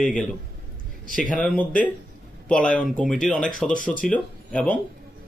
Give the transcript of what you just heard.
গেল। সেখানের মধ্যে পলায়ন কমিটির অনেক সদস্য ছিল এবং